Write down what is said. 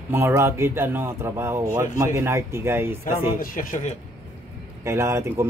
Mga rugged ano trabaho. Huwag mag-inarte guys kasi الشيخ شفيق. Kailangan natin.